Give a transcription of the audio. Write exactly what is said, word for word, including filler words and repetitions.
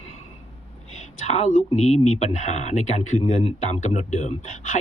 ถ้าลูกหนี้มีปัญหาในการคืนเงินตามกำหนดเดิมให้